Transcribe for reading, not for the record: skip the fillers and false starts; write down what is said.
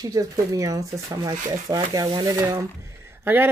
She just put me on to something like that. So I got one of them. I got